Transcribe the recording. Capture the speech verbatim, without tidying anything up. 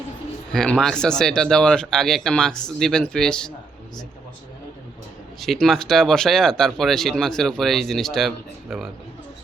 হ্যাঁ, মাস্ক আছে, এটা দেওয়ার আগে একটা মাস্ক দিবেন ফ্রেশ। না, ওইগুলো একটা বসে দেন, এটার উপরে দেন। শিট মাস্কটা বসাইয়া তারপরে শিট মাস্কের উপরে এই জিনিসটা ব্যবহার করবেন।